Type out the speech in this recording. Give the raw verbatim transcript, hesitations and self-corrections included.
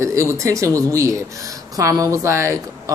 It, it was tension was weird. Karma was like,